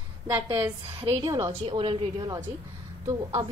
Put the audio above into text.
That is radiology, oral radiology. तो अभी।